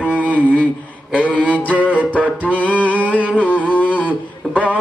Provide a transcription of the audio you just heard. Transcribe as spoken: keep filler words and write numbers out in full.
এই যে তটিনী।